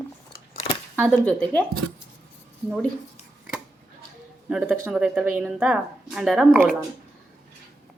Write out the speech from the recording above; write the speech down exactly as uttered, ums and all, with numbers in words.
ಅದ್ರ ಜೊತೆಗೆ ನೋಡಿ, ನೋಡಿದ ತಕ್ಷಣ ಗೊತ್ತಾಯ್ತಲ್ವ ಏನಂತ? Under arm roll on.